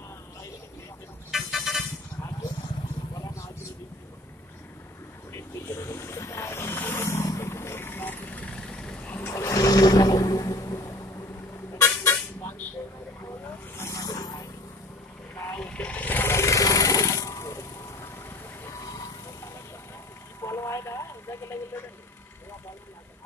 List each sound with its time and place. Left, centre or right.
1.3 s vehicle horn: centre
5.3 s a sound: left
7.3 s vehicle: left; by 9.2 s centre
9.2 s a sound: left
11.8 s vehicle: left
13.7 s vehicle: left
15.3 s a sound: left
15.6 s sewing machine: centre; by 18.8 s left
18.8 s vehicle: left
20.4 s radio: left